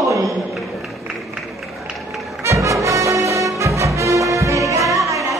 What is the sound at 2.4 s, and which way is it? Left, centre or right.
Music, right.